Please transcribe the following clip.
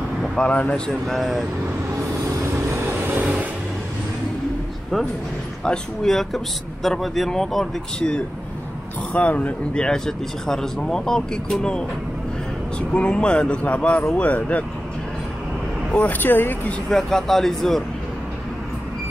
مقارنة مع فهمتي شوية هكا باش الضربة ديال الموتور، داكشي الدخان ولا الانبعاثات اللي تيخرج الموتور تيكونوا هما هذوك العبار هو هذاك. وحتى هي كيجي فيها catalyseur.